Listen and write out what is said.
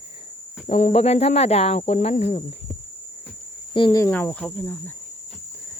ตรงบ่แม่นธรรมดา คนมันเหิม นี่เงาเขาพี่น้องนะ